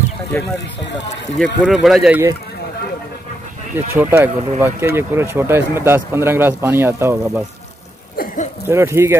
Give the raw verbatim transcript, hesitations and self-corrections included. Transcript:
ये ये कूलर बड़ा चाहिए, ये छोटा है कूलर, वाकई ये कूलर छोटा है, इसमें दस पंद्रह गिलास पानी आता होगा बस। चलो ठीक है।